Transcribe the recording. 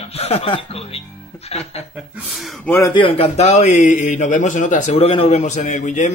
Bueno, tío, encantado y nos vemos en otra. Seguro que nos vemos en el Windjammer.